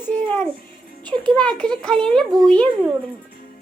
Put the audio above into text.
Yani çünkü ben kırık kalemle boyayamıyorum.